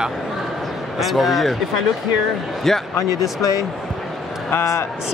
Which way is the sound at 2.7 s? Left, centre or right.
Centre.